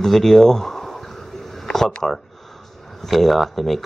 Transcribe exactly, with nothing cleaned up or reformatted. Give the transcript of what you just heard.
The video, Club Car. Okay, uh, they make